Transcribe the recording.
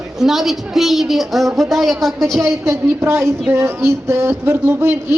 Навіть в Києві вода, яка качається з Дніпра із свердловин.